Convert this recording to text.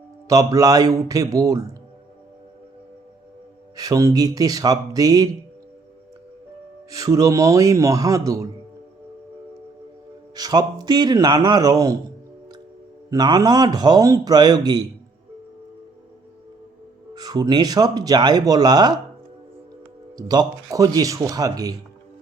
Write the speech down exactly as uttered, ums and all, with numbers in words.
তবলায় উঠে বোল, সঙ্গীতে শব্দের সুরময় মহাদোল। শব্দের নানা রং নানা ঢং প্রয়োগে শুনে সব যায় বলা দক্ষ যে সোহাগে।